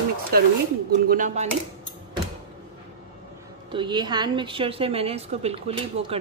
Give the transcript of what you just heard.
Mix करूँगी, गुनगुना पानी। तो ये हैंड मिक्सचर से मैंने इसको बिल्कुल ही वो कर।